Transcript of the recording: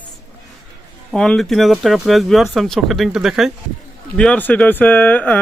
Only 3000 টাকা price viewers. আমি চোখের রিংটা দেখাই ভিউয়ার্স। এটা হচ্ছে।